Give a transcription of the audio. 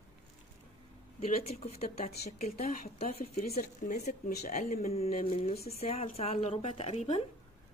دلوقتي الكفتة بتاعتي شكلتها، هحطها في الفريزر تتماسك مش أقل من نص ساعة لساعة الا ربع تقريبا.